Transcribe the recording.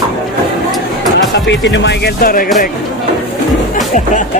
Nakapitin ni Michael to, rek rek.